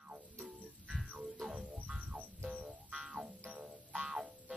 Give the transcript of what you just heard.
(no speech)